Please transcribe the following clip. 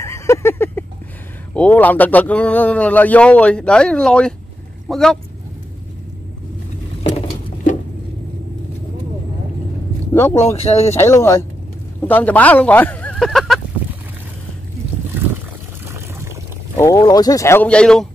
Ủa làm tực tực là vô rồi, để lôi mất gốc. Gốc luôn, sảy luôn rồi. Con tôm chà bá luôn rồi. Ủa lôi xíu sẹo cũng dây luôn.